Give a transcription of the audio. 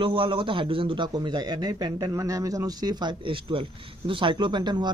হোৱাৰ লগতে হাইড্ৰজেন দুটা কমি যায়। এনেই পেণ্টেন মানে আমি জানো C5H12, কিন্তু চাইক্ল'পেণ্টেন হোৱাৰ।